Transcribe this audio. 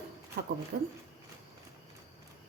ಹಾಕೋಬೇಕು.